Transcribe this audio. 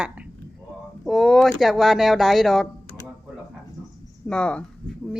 โอ้ย จักว่าแนวใดดอก มันคนละขั้นเนาะ บ่ ม